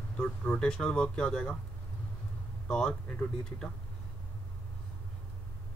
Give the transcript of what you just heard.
तो rotational work क्या हो जाएगा, torque into D theta.